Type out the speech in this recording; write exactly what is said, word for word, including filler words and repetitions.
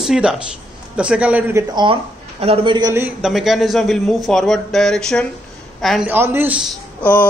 See that the second light will get on and automatically the mechanism will move forward direction. And on this uh,